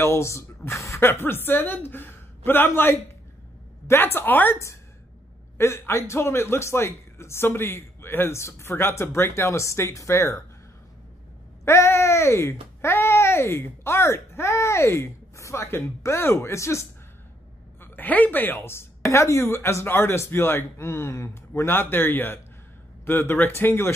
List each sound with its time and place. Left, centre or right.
0.0 s speech: left
1.0 s a woman's voice: left
5.6 s a man's voice: left
8.4 s a man's voice: left
11.6 s a child's voice: left
17.7 s a woman's voice: left